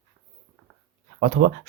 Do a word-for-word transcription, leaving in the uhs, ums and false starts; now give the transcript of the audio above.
অথবা।